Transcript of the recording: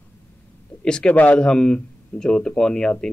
तो इसके बाद हम जो तिकोनियाती।